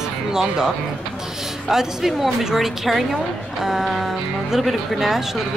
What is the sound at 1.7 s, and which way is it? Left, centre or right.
Speech, centre.